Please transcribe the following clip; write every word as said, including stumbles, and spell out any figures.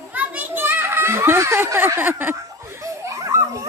Mabigat!